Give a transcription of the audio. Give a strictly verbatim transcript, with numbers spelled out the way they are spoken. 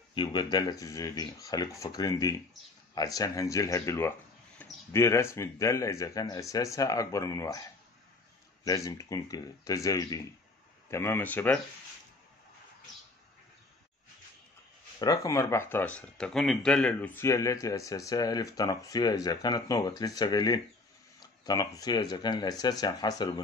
يبقى الدالة تزايدية. خليكم فاكرين دي علشان هنزلها دلوقتي. دي رسم الدالة إذا كان أساسها أكبر من واحد، لازم تكون كده تزايدية. تمام يا شباب؟ رقم أربعتاشر، تكون الدالة الأسية التي أساسها ألف تناقصية إذا كانت نقط، لسه جايلين تناقصية إذا كان الأساس ينحصر.